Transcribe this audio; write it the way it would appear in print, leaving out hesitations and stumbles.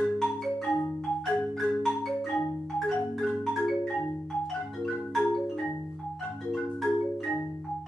(no speech)